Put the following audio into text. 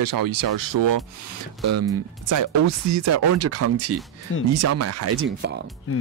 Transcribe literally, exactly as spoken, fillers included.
绍一下说，嗯，在 O C，在 Orange County，你想买海景房，